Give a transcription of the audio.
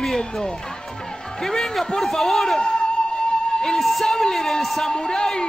Viendo. Que venga, por favor, el sable del samurái.